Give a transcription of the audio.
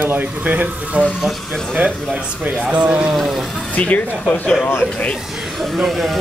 Like if our bus gets hit, we like spray acid. See, here it's closer on, right?